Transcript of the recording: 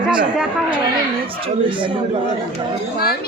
চলো নেক্সট চলে এসেছি আমরা একটা পার্ক।